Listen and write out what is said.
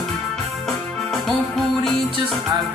Com Corinthians.